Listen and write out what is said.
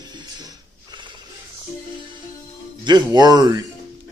This word.